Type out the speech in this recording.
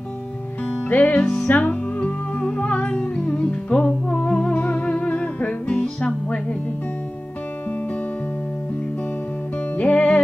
There's someone for her somewhere. Yeah.